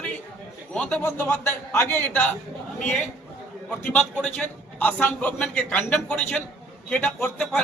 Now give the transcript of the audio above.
মমতা বন্দ্যোপাধ্যায় আগে এটা নিয়ে প্রতিবাদ করেছেন, আসাম গভর্নমেন্টকে কন্ডেম করেছেন, যেটা করতে পারে।